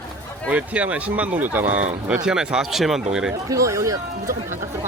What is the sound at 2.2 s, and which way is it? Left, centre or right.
Speech, centre.